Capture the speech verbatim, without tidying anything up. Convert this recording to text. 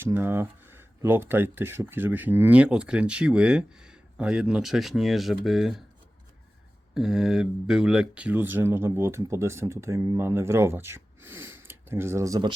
Na Loctite te śrubki, żeby się nie odkręciły, a jednocześnie, żeby był lekki luz, żeby można było tym podestem tutaj manewrować. Także zaraz zobaczymy.